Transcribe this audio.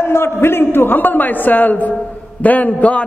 Am not willing to humble myself, then God